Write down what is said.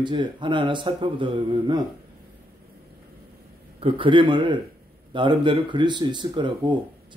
하나하나 살펴보다 보면 그 그림을 나름대로 그릴 수 있을 거라고.